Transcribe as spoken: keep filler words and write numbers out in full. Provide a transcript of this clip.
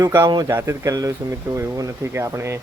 કામ હું જાતે જ કરેલું છું મિત્રો, એવું નથી કે આપણે.